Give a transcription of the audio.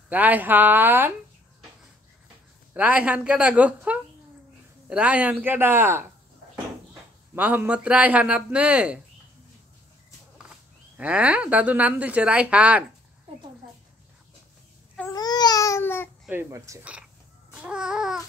রায়হান, রায়হান কেডা গো? রায়হান কেডা? মোহাম্মদ রায়হান আপনি? হ্যাঁ, দাদু নাম দিচ্ছে রায়হান। এই মারছে।